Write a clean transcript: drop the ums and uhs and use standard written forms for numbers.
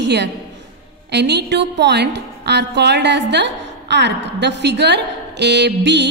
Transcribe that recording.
Here any two point are called as the arc. The figure AB.